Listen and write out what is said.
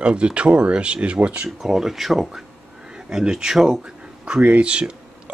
Of the torus is what's called a choke. And the choke creates